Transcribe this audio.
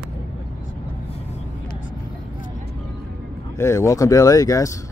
Hey, welcome to LA, guys.